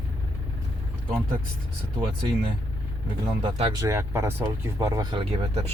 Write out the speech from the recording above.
Kontekst sytuacyjny wygląda tak, że jak parasolki w barwach LGBT.